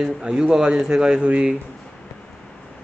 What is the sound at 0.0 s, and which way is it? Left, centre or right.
A man's voice, centre.